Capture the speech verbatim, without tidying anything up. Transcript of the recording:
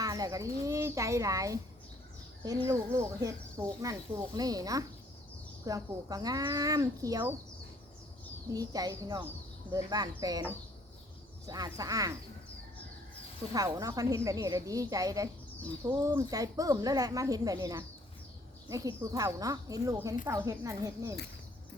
แล้วก็ดีใจหลาย เห็นลูกลูกเฮ็ดปลูกนั่นปลูกนี่เนาะ เครื่องปลูกก็งามเขียว ดีใจพี่น้อง เดินบ้านแปลน สะอาดสะอ้าง ผู้เฒ่าเนาะคันเห็นแบบนี้แล้วดีใจเลยอืมภูมิใจปลื้มแล้วแหละมาเห็นแบบนี้นะ ในคิดผู้เฒ่าเนาะเห็นลูกเห็นเต้าเห็ดนั่นเห็ดนี่